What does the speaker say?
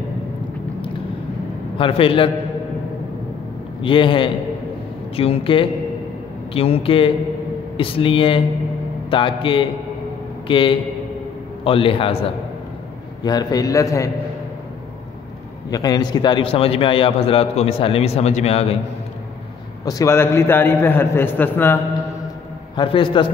हर्फ़ इल्लत ये है चूँकि, क्योंकि, इसलिए, ताकि, के और लिहाजा, ये हर्फ़ इल्लत है। यकीनन इसकी तारीफ़ समझ में आई आप हज़रात को, मिसालें भी समझ में आ गई। उसके बाद अगली तारीफ़ है हर्फ़ इस्तिस्ना। हर्फ़ इस्तिस्ना।